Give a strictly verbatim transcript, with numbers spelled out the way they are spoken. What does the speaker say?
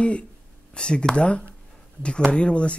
Всегда декларировалась.